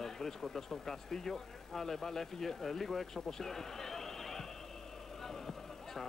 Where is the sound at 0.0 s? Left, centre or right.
Centre.